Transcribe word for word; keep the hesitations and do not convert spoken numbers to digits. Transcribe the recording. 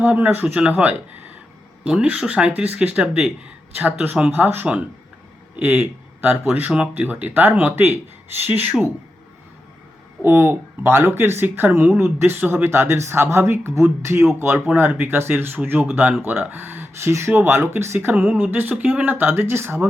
ভাবনার সূচনা হয় উনিশশো সাঁইত্রিশ খ্রিস্টাব্দে ছাত্র সম্ভাষণ এ তার পরিসমাপ্তি ঘটে। তার মতে শিশু ও বালকের শিক্ষার মূল উদ্দেশ্য হবে তাদের স্বাভাবিক বুদ্ধি ও কল্পনার বিকাশের সুযোগ দান করা। শিশু ও বালকের শিক্ষার মূল উদ্দেশ্য কী হবে না তাদের যে স্বাভাবিক।